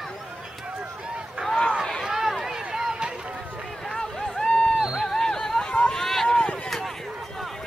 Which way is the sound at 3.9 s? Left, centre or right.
Centre.